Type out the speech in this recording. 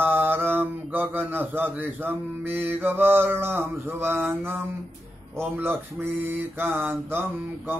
गगनसदृशं मेघवर्णं शुभाङ्गं ॐ लक्ष्मीकान्तं।